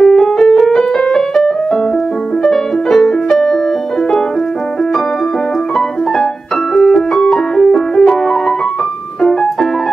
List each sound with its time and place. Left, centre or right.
0.0 s music: centre
6.7 s music: centre